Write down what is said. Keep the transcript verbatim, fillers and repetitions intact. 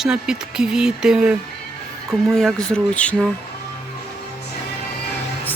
Можна під квіти, кому як зручно.